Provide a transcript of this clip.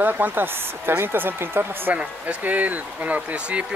¿Cuántas te avientas en pintarlas? Bueno, es que al principio.